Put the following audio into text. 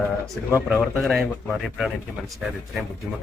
Cinema പ്രവർത്തകനായി മാറിയപ്പോഴാണ് എനിക്ക് മനസ്സിലായത് ഇത്രയും ബുദ്ധിമുട്ട്.